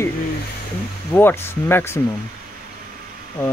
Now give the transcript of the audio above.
Watts maximum.